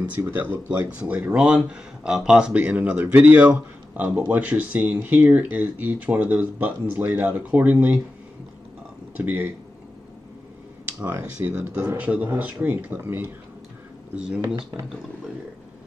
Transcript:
And see what that looked like later on, possibly in another video. But what you're seeing here is each one of those buttons laid out accordingly to be a... Oh, I see that it doesn't show the whole screen. Let me zoom this back a little bit here.